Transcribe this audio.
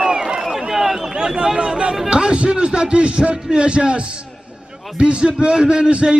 Karşınızda diz çökmeyeceğiz. Bizi bölmenize.